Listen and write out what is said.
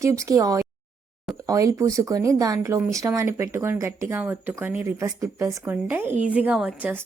ట్యూబ్స్కి oil పూసుకొని దాంట్లో మిశ్రమాన్ని పెట్టుకొని గట్టిగా ఒత్తుకొని రివర్స్ తిప్పేసుకుంటే ఈజీగా వచ్చేస్తుంది.